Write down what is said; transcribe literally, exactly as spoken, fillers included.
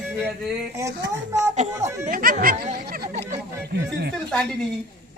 அது ஏதோ ஒரு மேப்பு கூட. சிரிச்சிரு தாண்டி நீ.